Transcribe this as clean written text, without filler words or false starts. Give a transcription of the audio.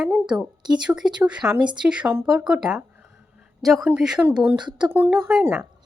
জানেন তো, কিছু কিছু স্বামী স্ত্রীর সম্পর্কটা যখন ভীষণ বন্ধুত্বপূর্ণ হয় না,